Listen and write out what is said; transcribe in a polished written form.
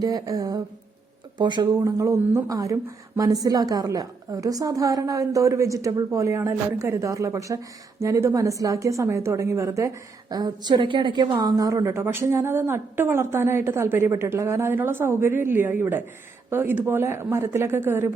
പോഷക ഗുണങ്ങളൊന്നും ആരും മനസ്സിലാക്കാറില്ല. ഒരു സാധാരണ എന്തോ ഒരു വെജിറ്റബിൾ പോലെയാണ് എല്ലാവരും കരുതാറുള്ളത്. പക്ഷെ ഞാനിത് മനസ്സിലാക്കിയ സമയത്ത് തുടങ്ങി വെറുതെ ചുരക്കിടയ്ക്ക് വാങ്ങാറുണ്ട് കേട്ടോ. പക്ഷെ ഞാനത് നട്ട് വളർത്താനായിട്ട് താല്പര്യപ്പെട്ടിട്ടില്ല. കാരണം അതിനുള്ള സൗകര്യമില്ല ഇവിടെ. അപ്പോൾ ഇതുപോലെ മരത്തിലൊക്കെ കയറി.